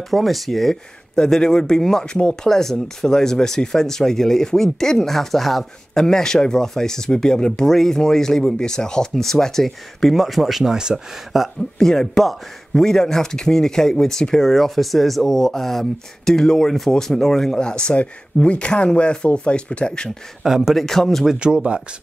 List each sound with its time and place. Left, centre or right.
0.1 s speech: centre
2.4 s speech: centre
11.8 s speech: centre
20.4 s speech: centre
20.7 s speech: centre
21.4 s speech: centre